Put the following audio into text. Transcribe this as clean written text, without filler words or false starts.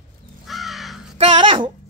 Carajo.